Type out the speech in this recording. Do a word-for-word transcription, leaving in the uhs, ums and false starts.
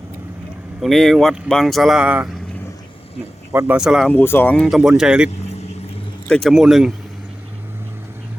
ตรงนี้วัดบางสลา วัดบางสลาหมู่สองตำบลชัยฤทธิ์ ติดกับหมู่หนึ่ง